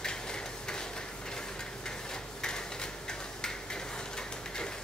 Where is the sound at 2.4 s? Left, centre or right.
Centre.